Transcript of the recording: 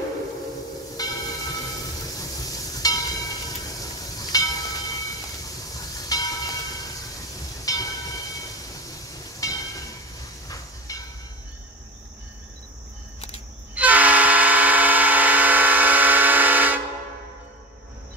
(no speech)